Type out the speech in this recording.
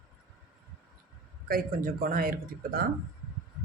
கை கொஞ்சம் குணம் ஆயிருக்குது இப்போ தான்.